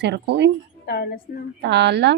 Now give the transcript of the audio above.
Sir ko eh. Talas na. Tala.